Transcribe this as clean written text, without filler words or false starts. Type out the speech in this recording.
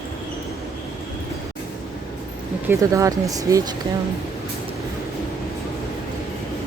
Які тут гарні свічки.